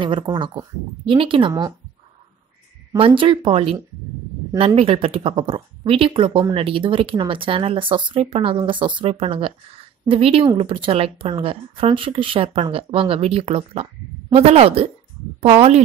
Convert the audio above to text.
அனைவருக்கும் வணக்கம். இன்றைக்கி நம்ம மஞ்சள் பாலின் நன்மைகள் பற்றி பார்க்க போகிறோம். வீடியோக்குள்ளே போக முன்னாடி இது வரைக்கும் நம்ம சேனலில் சப்ஸ்கிரைப் பண்ணாதவங்க சப்ஸ்கிரைப் பண்ணுங்கள். இந்த வீடியோ உங்களுக்கு பிடிச்சா லைக் பண்ணுங்கள், ஃப்ரெண்ட்ஸுக்கு ஷேர் பண்ணுங்கள். வாங்க வீடியோக்குள்ளே போகலாம். முதலாவது பாலில்.